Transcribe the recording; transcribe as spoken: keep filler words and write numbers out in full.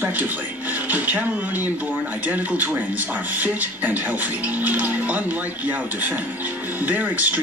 Respectively, the Cameroonian-born identical twins are fit and healthy. Unlike Yao Defen, their extreme.